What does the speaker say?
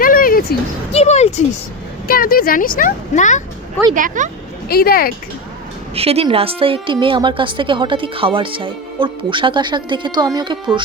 হয়ে গেছিস। কি বলছিস? কেন, তুই জানিস না? না, কই দেখা। এই দেখ। সেদিন রাস্তায় একটি মেয়ে আমার কাছ থেকে হঠাৎই খাবার চায়। ওর পোশাক আশাক দেখে তো আমি ওকে প্রশ্ন।